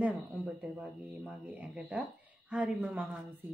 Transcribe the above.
උඹට වගේ මගේ ඇඟටත් හරිම මහන්සි.